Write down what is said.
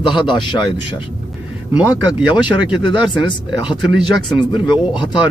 Daha da aşağıya düşer. Muhakkak yavaş hareket ederseniz hatırlayacaksınızdır ve o hata.